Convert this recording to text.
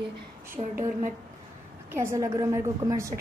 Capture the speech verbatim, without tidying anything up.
Shirt और मैं कैसा लग रहा है मेरे को कमेंट सेक्शन।